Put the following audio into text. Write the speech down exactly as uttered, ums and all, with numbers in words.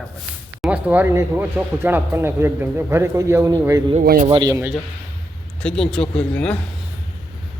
મસ્ત વારી નાખ્યું, ચોખ્ખું ચણક કરી નાખ્યું એકદમ. જો ઘરે કોઈ દી આવું નહીં વાર્યું એવું અહીંયા વારી અમે. જો થઈ ગયું ને ચોખ્ખું એકદમ. હા.